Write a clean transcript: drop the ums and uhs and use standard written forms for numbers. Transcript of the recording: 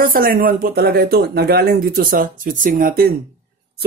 Sa line 1 po talaga ito, nagaling dito sa switching natin. So